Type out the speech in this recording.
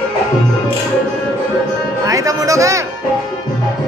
आई तो मुंडो कर।